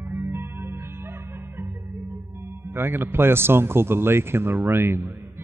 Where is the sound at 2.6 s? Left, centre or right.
Right.